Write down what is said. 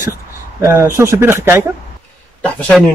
Zullen we binnen gaan kijken? Nou, we zijn nu.